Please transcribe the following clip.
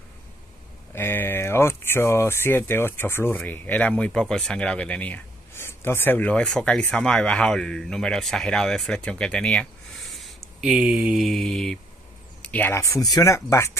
8, 7, 8 flurry. Era muy poco el sangrado que tenía. Entonces lo he focalizado más, he bajado el número exagerado de deflexión que tenía. Y ahora funciona bastante.